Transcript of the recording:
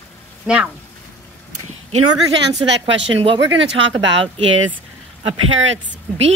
Now, in order to answer that question, what we're going to talk about is a parrot's beak.